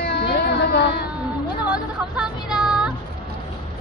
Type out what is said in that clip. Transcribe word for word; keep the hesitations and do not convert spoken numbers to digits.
네, 오늘 와주셔서 감사합니다.